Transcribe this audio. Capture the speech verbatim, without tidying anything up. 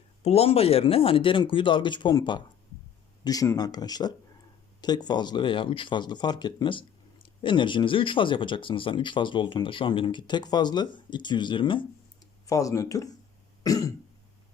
Bu lamba yerine hani derin kuyu dalgıç pompa düşünün arkadaşlar. Tek fazlı veya üç fazlı fark etmez. Enerjinizi üç faz yapacaksınız. Yani üç fazlı olduğunda, şu an benimki tek fazlı iki yüz yirmi faz nötr.